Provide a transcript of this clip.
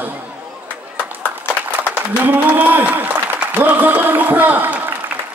Norok jotono nukha.